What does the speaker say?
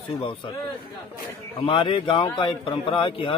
शुभ अवसर पर हमारे गांव का एक परंपरा है कि हर